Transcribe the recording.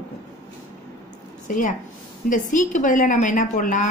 சரியா? இந்த சிக்கு பதிலாக நம்ம என்ன போடலாம்?